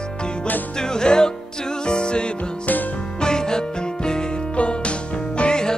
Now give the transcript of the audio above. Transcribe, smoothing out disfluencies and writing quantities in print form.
He went through hell to save us. We have been paid for. We have.